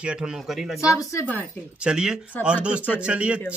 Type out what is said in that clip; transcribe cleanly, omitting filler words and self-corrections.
ठो नौकरी लग गया। सबसे बाटे। चलिए और दोस्तों चलिए।